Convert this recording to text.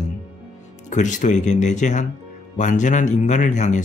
그리스도에게 내재한 완전한 인간을 향해.